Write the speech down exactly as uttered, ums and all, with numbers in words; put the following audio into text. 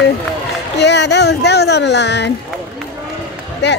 Yeah, that was that was on the line. That.